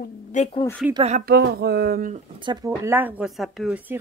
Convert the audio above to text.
Des conflits par rapport, ça pour l'arbre, ça peut aussi